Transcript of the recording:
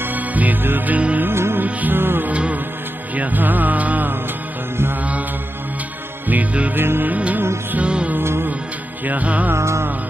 నిదురించు జహాపనా, నిదురించు జహా.